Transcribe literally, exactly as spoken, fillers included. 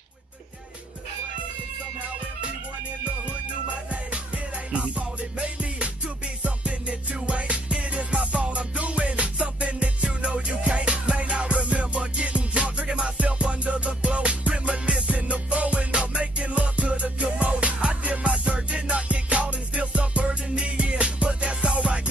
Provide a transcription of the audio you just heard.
With the game, the slang, and somehow everyone in the hood knew my name. It ain't my fault, it made me to be something that you ain't. It is my fault I'm doing something that you know you can't. Man, I remember getting drunk, drinking myself under the floor, reminiscing of throwing up, making love to the commode. I did my dirt, did not get caught, and still suffered in the end. But that's alright.